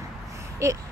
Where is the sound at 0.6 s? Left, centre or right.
Right.